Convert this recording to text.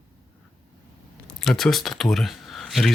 А це статури.